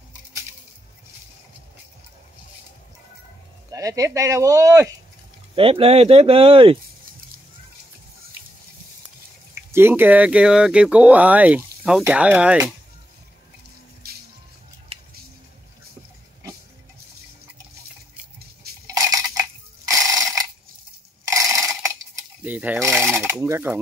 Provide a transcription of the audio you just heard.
Lại đây tiếp đây nè vui. Tiếp đi, tiếp đi. Chiến kêu cứu rồi, hỗ trợ rồi. Đi theo này cũng rất là.